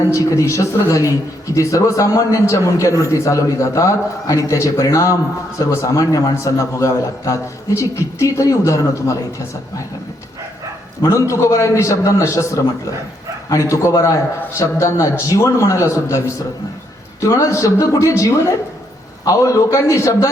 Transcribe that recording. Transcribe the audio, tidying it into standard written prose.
कधी शस्त्र झाली की ते सर्वसामान्यांच्या मुंडक्यांवरती चालवली जातात आणि त्याचे परिणाम सर्वसामान्य माणसांना भोगावे लागतात. याची कितीतरी उदाहरणं तुम्हाला इतिहासात पाहायला मिळतात. म्हणून तुकोबारायांनी शब्दांना शस्त्र म्हटलं आणि तुकोबाराय शब्दांना जीवन म्हणायला सुद्धा विसरत नाही. तुम्ही म्हणाल, शब्द कुठे जीवन आहेत? अहो, लोकांनी शब्दांची